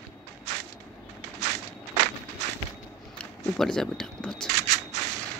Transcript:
ऊपर जा बेटा, बस।